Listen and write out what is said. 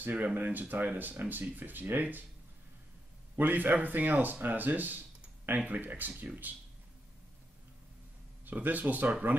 Neisseria meningitidis MC58. We'll leave everything else as is and click execute. So this will start running.